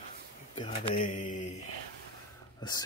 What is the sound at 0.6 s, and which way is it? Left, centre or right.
Speech, left.